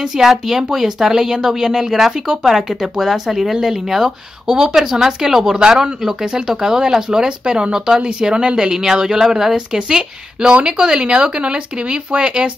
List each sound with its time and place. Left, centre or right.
0.0 s a woman's voice: centre